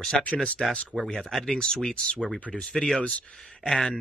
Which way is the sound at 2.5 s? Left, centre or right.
Centre.